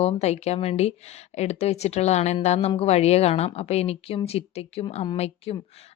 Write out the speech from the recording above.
തയ്ക്കാൻ വേണ്ടി എടുത്ത് വെച്ചിട്ടുള്ളതാണ്. എന്താണെന്ന് നമുക്ക് വഴിയെ കാണാം. അപ്പോൾ എനിക്കും ചിറ്റയ്ക്കും അമ്മയ്ക്കും.